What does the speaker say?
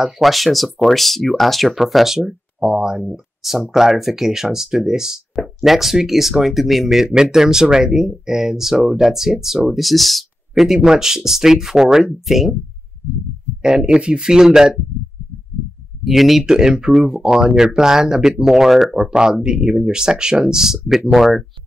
Have questions, of course, you ask your professor on some clarifications to this. Next week is going to be midterms already, and so that's it. So this is pretty much a straightforward thing. And if you feel that you need to improve on your plan a bit more, or probably even your sections a bit more,